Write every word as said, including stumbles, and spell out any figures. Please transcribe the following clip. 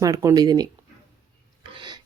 ಮಾಡ್ಕೊಂಡಿದ್ದೀನಿ.